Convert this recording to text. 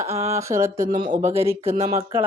ആഖിറത്തെന്നും ഉപകരിക്കുന്ന മക്കളാ.